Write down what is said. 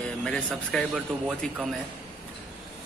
मेरे सब्सक्राइबर तो बहुत ही कम है।